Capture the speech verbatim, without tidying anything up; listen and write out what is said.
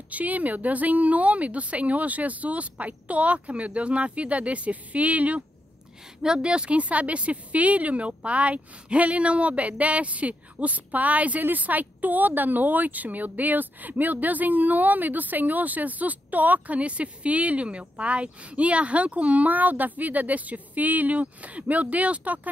Ti, meu Deus, em nome do Senhor Jesus, Pai, toca, meu Deus, na vida desse filho. Meu Deus, quem sabe esse filho, meu Pai, ele não obedece os pais, ele sai toda noite, meu Deus. Meu Deus, em nome do Senhor Jesus, toca nesse filho, meu Pai, e arranca o mal da vida deste filho. Meu Deus, toca